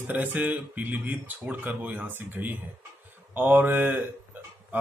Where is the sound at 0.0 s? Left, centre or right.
Right.